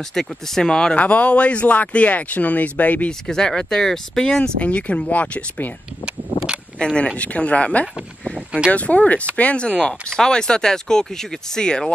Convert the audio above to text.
Stick with the semi-auto. I've always liked the action on these babies because that right there spins and you can watch it spin. And then it just comes right back. When it goes forward, it spins and locks. I always thought that was cool because you could see it a